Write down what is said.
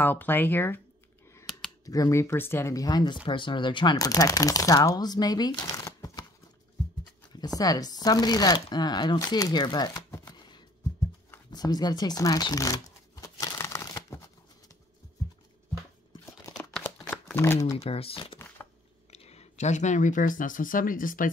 Foul play here. The Grim Reaper standing behind this person, or they're trying to protect themselves, maybe. Like I said, if somebody that, I don't see it here, but somebody's got to take some action here. Moon in reverse. Judgment in reverse now. So somebody displays